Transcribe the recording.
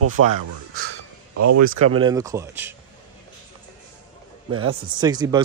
Fireworks. Always coming in the clutch. Man, that's a $60.